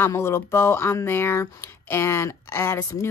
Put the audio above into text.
A little bow on there, and I added some new